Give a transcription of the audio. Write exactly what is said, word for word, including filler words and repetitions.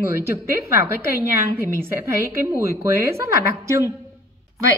Ngửi trực tiếp vào cái cây nhang thì mình sẽ thấy cái mùi quế rất là đặc trưng. Vậy.